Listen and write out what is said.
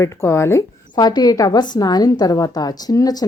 పెట్టుకోవాలి. 48 అవర్స్ నానిన తర్వాత చిన్న చిన్న